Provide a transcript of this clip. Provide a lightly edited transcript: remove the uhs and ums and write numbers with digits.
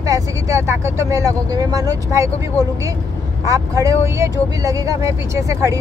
पैसे की ताकत तो मैं लगाऊंगी। मैं मनोज भाई को भी बोलूँगी आप खड़े होइए, जो भी लगेगा मैं पीछे से खड़ी।